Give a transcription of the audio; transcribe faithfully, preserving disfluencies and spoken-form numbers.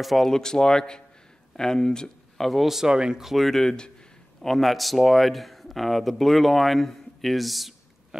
Profile looks like, and I've also included on that slide, uh, the blue line is